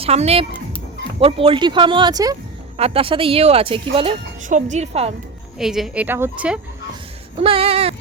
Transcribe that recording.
সামনে ওর পোলট্রি ফার্মও আছে, আর তার সাথে ইয়েও আছে, কি বলে, সবজির ফার্ম। এই যে এটা হচ্ছে।